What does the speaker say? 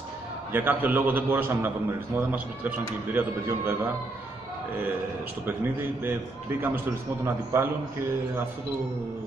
Για κάποιο λόγο δεν μπορέσαμε να βρούμε ρυθμό, δεν μας επιτρέψαν και η εμπειρία των παιδιών βέβαια στο παιχνίδι. Μπήκαμε στο ρυθμό των αντιπάλων και αυτό το